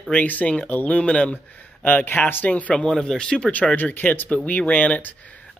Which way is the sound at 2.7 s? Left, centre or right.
Centre.